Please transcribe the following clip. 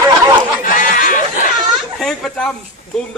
เพลงประจำกลุ่ม